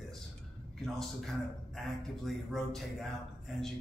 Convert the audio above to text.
This. You can also kind of actively rotate out as you